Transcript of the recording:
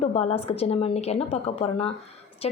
To Bala's kitchen. நம்ம இன்றைக்கி என்ன பார்க்க போகிறோன்னா,